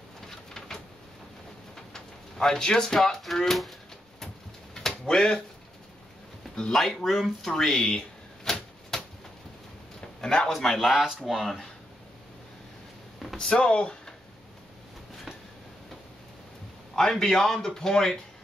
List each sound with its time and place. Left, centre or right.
0.3 s a sound: centre
1.8 s speech: centre
4.8 s a sound: centre
6.7 s a man's voice: centre
8.5 s typewriter: centre
9.9 s a sound: centre
10.6 s speech: centre
13.5 s speech: centre
16.9 s a man's voice: centre